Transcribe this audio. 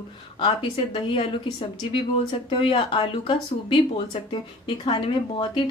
आप इसे दही आलू की सब्जी भी बोल सकते हो या आलू का सूप भी बोल सकते हो। ये खाने में बहुत ही